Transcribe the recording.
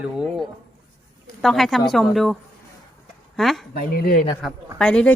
รู้ ต้องให้ท่านผู้ชมดู ฮะ ไปเรื่อยๆนะครับ ไปเรื่อยๆ